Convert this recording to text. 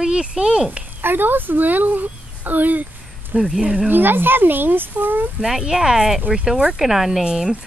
What do you think? Are those little? Look at them. You guys have names for them? Not yet. We're still working on names.